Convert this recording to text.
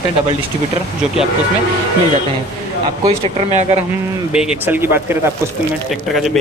Double distributor जो कि आपको इसमें मिल जाते हैं। आपको इस ट्रैक्टर में अगर हम बैक एक्सल की बात करें तो आपको इसमें ट्रैक्टर का जो।